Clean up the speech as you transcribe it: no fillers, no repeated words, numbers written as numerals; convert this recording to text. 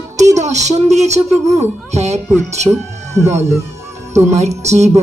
সত্যি দর্শন দিয়েছ প্রভু? হ্যাঁ পুত্র, বলো তোমার কি।